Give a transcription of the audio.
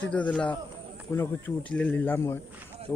তো দিলা কোনো কিছু উঠিলে নিলাম হয়। তো।